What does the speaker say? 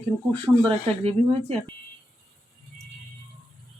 খুব সুন্দর একটা গ্রেভি হয়েছে।